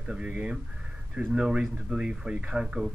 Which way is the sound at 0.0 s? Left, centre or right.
Right.